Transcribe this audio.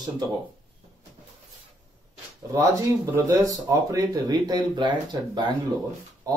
Question ತಗೋ. Rajiv Brothers operate retail branch at Bangalore.